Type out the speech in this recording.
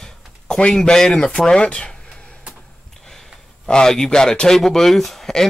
Queen bed in the front. You've got a table booth and